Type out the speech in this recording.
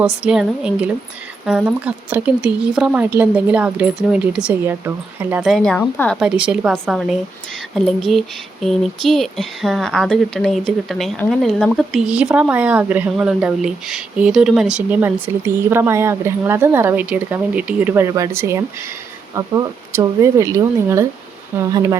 കോസ്റ്റ്ലിയാണ് എങ്കിലും നമുക്ക് അത്രയ്ക്കും തീവ്രമായിട്ടുള്ള എന്തെങ്കിലും ആഗ്രഹത്തിന് വേണ്ടിയിട്ട് ചെയ്യാം കേട്ടോ. അല്ലാതെ ഞാൻ പരീക്ഷയിൽ പാസ്സാവണേ, അല്ലെങ്കിൽ എനിക്ക് അത് കിട്ടണേ ഇത് കിട്ടണേ, അങ്ങനെയല്ല. നമുക്ക് തീവ്രമായ ആഗ്രഹങ്ങളുണ്ടാവില്ലേ, ഏതൊരു മനുഷ്യന്റെയും മനസ്സിൽ തീവ്രമായ ആഗ്രഹങ്ങൾ, അത് നിറവേറ്റിയെടുക്കാൻ വേണ്ടിയിട്ട് ഈ ഒരു വഴിപാട് ചെയ്യാം. അപ്പോൾ ചൊവ്വയോ വെള്ളിയോ നിങ്ങൾ ഹനുമാൻ.